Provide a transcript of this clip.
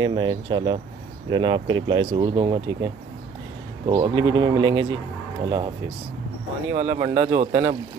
मैं इंशाल्लाह जो है ना आपका रिप्लाई ज़रूर दूँगा, ठीक है। तो अगली वीडियो में मिलेंगे जी, अल्लाह हाफिज़। पानी वाला वंडा जो होता है ना,